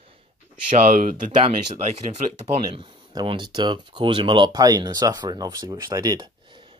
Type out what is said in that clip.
show the damage that they could inflict upon him. They wanted to cause him a lot of pain and suffering, obviously, which they did.